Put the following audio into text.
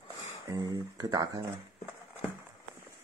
哎，可以打开吗？